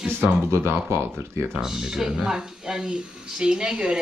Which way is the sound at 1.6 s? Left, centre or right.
Centre.